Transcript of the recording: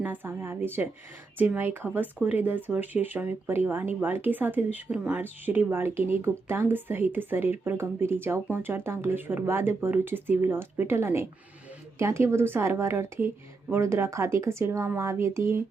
ઘટના સામે આવી છે, જેમાં એક હવસખોરે 10 વર્ષીય શ્રમિક પરિવારની બાળકી સાથે દુષ્કર્મ આચરી બાળકીની ગુપ્તાંગ સહિત શરીર પર ગંભીર ઇજાઓ પહોંચાડતા અંકલેશ્વર બાદ ભરૂચ સિવિલ હોસ્પિટલ અને ત્યાંથી વધુ સારવાર અર્થે વડોદરા ખાતે ખસેડવામાં આવી હતી.